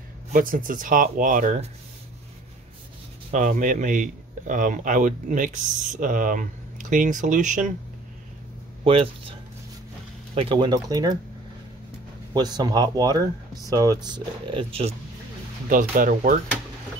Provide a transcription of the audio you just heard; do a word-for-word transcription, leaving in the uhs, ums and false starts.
But since it's hot water, um, it may, um, I would mix um, cleaning solution with like a window cleaner with some hot water, so it's it just does better work.